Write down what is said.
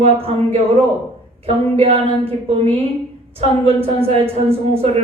감격으로 경배하는 기쁨이 천군 천사의 찬송 소리를.